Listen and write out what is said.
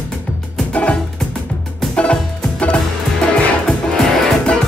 (no speech)